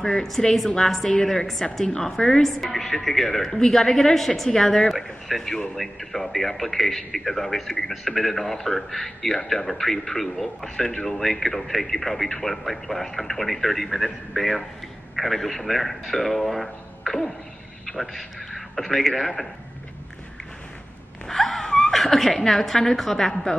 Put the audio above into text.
Today's the last day that they're accepting offers. Get your shit together. We gotta get our shit together. I can send you a link to fill out the application because obviously if you're gonna submit an offer, you have to have a pre-approval. I'll send you the link. It'll take you probably 20, like last time, 20, 30 minutes, and bam, kind of go from there. So, cool. Let's make it happen. Okay, now time to call back Bo.